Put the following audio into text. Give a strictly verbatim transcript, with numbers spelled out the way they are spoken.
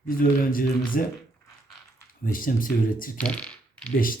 Biz öğrencilerimize beşlemsi öğretirken beş.